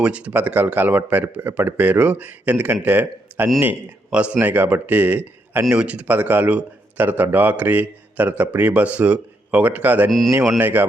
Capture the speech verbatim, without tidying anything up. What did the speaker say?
ఉచిత పథకాలకు అలవాటు పడి పడిపోయారు. ఎందుకంటే అన్నీ వస్తున్నాయి కాబట్టి, అన్ని ఉచిత పథకాలు, తర్వాత డ్వాక్రా, తర్వాత ఫ్రీ బస్సు, ఒకటి కాదు అన్నీ ఉన్నాయి కాబట్టి.